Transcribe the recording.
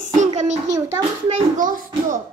5, amiguinho. Tá você mais gostou.